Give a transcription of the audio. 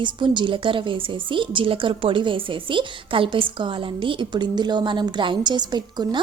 Spoon జీలకర్ర వేసేసి, జీలకర్ర పొడి వేసేసి కలిపేసుకోవాలండి. ఇప్పుడు ఇందులో మనం గ్రైండ్ చేసి పెట్టుకున్న